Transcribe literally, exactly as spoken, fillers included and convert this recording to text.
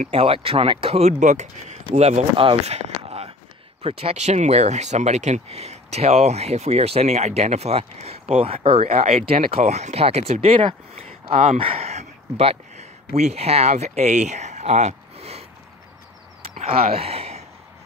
Electronic code book level of uh, protection where somebody can tell if we are sending identifiable or uh, identical packets of data. Um, but we have a uh, uh,